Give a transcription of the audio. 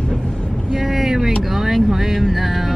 Yay, we're going home now.